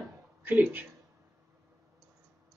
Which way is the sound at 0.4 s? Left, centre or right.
Right.